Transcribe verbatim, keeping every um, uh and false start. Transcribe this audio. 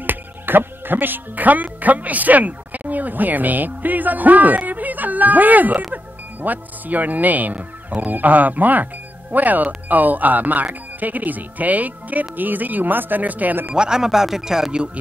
Com- commission, com- commission! Can you hear me? He's alive! He's alive! Where the... What's your name? Oh, uh, Mark. Well, oh, uh, Mark, take it easy. Take it easy. You must understand that what I'm about to tell you.